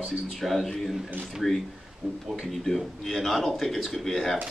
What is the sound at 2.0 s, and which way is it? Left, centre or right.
Speech, centre.